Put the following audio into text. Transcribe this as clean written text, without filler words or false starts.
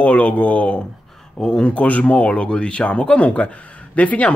O un cosmologo, diciamo. Comunque, definiamo